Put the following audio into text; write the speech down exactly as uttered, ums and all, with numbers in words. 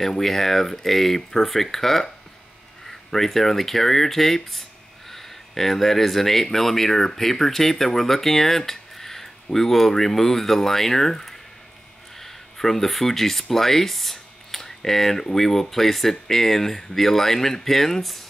And we have a perfect cut right there on the carrier tapes. And that is an eight millimeter paper tape that we're looking at. We will remove the liner from the Fuji Splice and we will place it in the alignment pins.